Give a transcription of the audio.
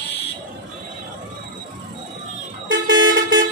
(no speech)